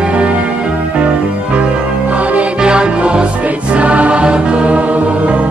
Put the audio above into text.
Pane bianco spezzato.